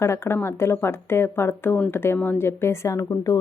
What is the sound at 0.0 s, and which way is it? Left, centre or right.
A woman's voice, left.